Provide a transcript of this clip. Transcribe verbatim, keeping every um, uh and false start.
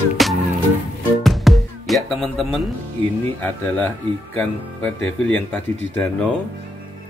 Hmm. Ya teman-teman, ini adalah ikan red devil yang tadi di danau.